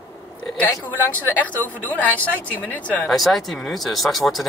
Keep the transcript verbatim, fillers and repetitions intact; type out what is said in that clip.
Kijken hoe lang ze er echt over doen. Hij zei tien minuten. Hij zei tien minuten. Straks wordt het